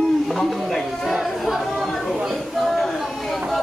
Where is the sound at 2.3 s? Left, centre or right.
Centre.